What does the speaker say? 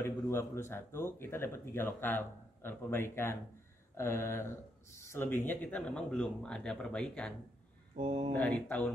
2021 kita dapat 3 lokal perbaikan. Selebihnya kita memang belum ada perbaikan. Dari tahun.